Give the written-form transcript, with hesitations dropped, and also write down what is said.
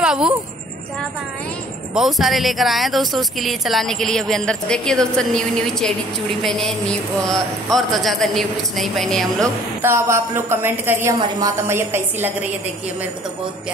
बाबू बहुत सारे लेकर आए हैं दोस्तों उसके लिए चलाने के लिए। अभी अंदर देखिए दोस्तों न्यू न्यू चेड़ी चूड़ी पहने, न्यू और तो ज़्यादा न्यू कुछ नहीं पहने हम लोग। तो अब आप लोग कमेंट करिए हमारी माता मैया कैसी लग रही है। देखिए मेरे को तो बहुत प्यार।